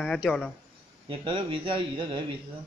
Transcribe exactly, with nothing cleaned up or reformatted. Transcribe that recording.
要掉了。你这个位置要移到这个位置。